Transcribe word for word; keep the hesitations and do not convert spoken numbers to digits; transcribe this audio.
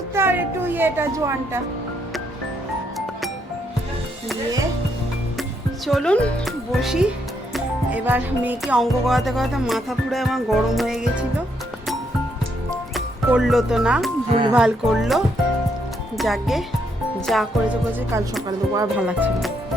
তার একটু ইয়েটা জোয়ানটা দিয়ে চলুন বসি। এবার মেয়েকে অঙ্ক করাতে করাতে মাথা পুরো আমার গরম হয়ে গেছিলো। করলো তো না, ভুলভাল করলো। যাকে যা করেছে করেছে, কাল সকালে দেবো, আর ভালো লাগছে না।